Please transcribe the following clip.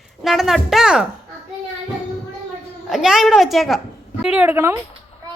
നടന്നോട്ടോ. ഞാൻ ഇവിടെ വെച്ചേക്കാം. വീഡിയോ എടുക്കണം.